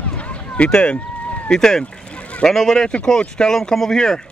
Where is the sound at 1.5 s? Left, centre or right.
Centre.